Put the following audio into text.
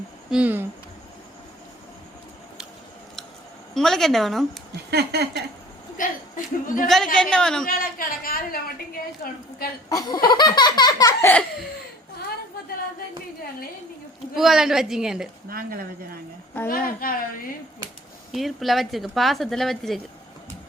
ம், உங்களுக்கு என்ன வேணும்? உங்களுக்கு என்ன வேணும்? காலையில மட்டும் கேட்கணும் புகழ். ஆரம்பத்துல தான் கேட்கறாங்களே, நீங்க புகழாண்டு வச்சிங்க. நாங்களே வச்சுறாங்க. அதான் ஈர்ப்புல வச்சிருக்கு, பாசத்துல வச்சிருக்கு.